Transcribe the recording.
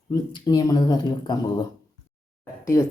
ഇനി നമ്മളത് കറി വെക്കാൻ പോവുക. ചട്ടി.